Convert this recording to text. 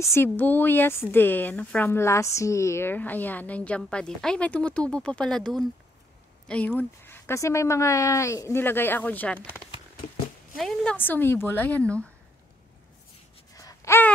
Sibuyas din from last year. Ayan, nandiyan pa din. Ay, may tumutubo pa pala dun. Ayun. Kasi may mga nilagay ako dyan. Ngayon lang sumibol. Ayan, no.